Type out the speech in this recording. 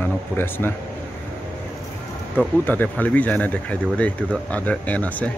Manu kuri ase na. To tate phale bi jai na dekhai dibo de, etu toh other end ase.